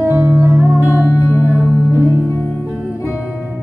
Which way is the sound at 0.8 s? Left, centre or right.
Left.